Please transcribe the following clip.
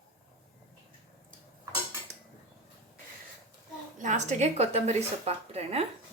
ಲಾಸ್ಟಿಗೆ ಕೊತ್ತಂಬರಿ ಸೊಪ್ಪು ಹಾಕ್ಬಿಡೋಣ.